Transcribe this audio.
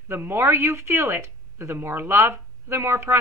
The more you feel it, the more love, the more prosperity.